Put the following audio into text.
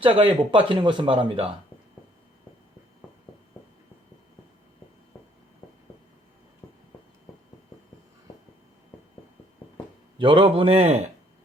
십자가에 못 박히는 것을 말합니다. 여러분의